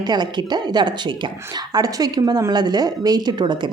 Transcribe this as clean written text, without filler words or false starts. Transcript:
ഇളക്കിയിട്ട് ഇത് അടച്ചു വയ്ക്കാം. അടച്ചു വയ്ക്കുമ്പോൾ നമ്മളതിൽ വെയിറ്റ് ഇട്ട് കൊടുക്കരുത്.